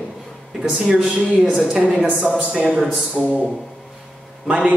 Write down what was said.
because he or she is attending a substandard school. My name